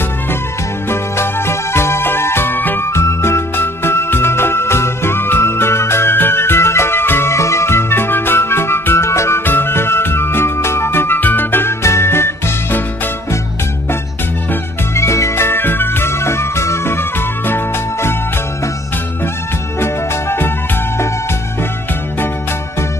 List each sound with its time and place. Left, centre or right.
0.8 s music: left
2.8 s music: left
7.3 s music: left
9.4 s music: left
11.8 s music: left
15.0 s music: left
19.8 s music: left